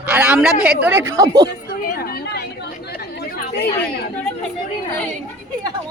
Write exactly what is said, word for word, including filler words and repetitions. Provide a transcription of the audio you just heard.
আর আমরা ভেতরে খাবো।